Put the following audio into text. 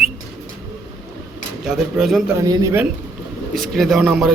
যাদের প্রয়োজন তারা নিয়ে নেবেন, স্ক্রিনে দেওয়া নাম্বারে।